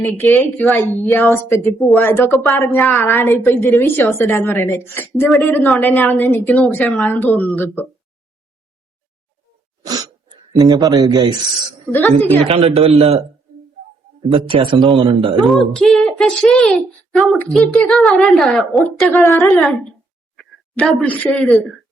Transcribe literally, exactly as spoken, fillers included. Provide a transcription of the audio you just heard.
എനിക്ക് എനിക്ക് വയ്യ, ഹോസ്പിറ്റലിൽ പോവാ ഇതൊക്കെ പറഞ്ഞ ആളാണ് ഇപ്പൊ ഇതിന് വിശ്വാസമില്ലാന്ന് പറയണേ. ഇതിവിടെ ഇരുന്നോണ്ട് തന്നെയാണെന്ന് എനിക്ക് നൂറ് ശതമാനം തോന്നുന്നത് ഇപ്പൊ. നിങ്ങൾ പറയൂ ഗൈസ്, ഇത് കത്തിക്ക. ഇത് കണ്ടിട്ട് വല്ല വ്യത്യാസം തോന്നുന്നുണ്ടോ? ഒരു ഓക്കെ, പക്ഷേ നമുക്ക് കിട്ടിയ കളറണ്ട, ഒറ്റ കളറല്ല, ഡബിൾ ഷെയ്ഡ്.